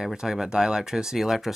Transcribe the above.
We're talking about dielectricity,